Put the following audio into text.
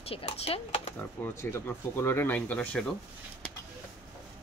ঠিক আছে। তারপর হচ্ছে এটা আপনার ফোকোলারের 9 কালার শ্যাডো।